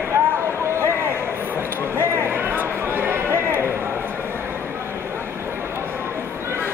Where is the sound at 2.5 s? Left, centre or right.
Right.